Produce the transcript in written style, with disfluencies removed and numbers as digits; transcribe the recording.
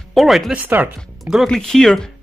Alright, let's start. I'm gonna click here.